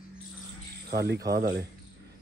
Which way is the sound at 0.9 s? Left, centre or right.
Right.